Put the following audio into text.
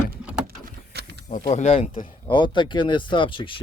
А погляньте. А от такий не сапчик ще.